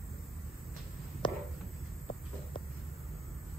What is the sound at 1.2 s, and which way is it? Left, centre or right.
Walk, centre.